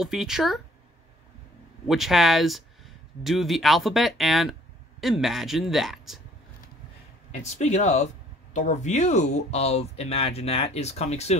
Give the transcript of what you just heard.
Feature, which has Do the Alphabet and Imagine That. And speaking of, the review of Imagine That is coming soon.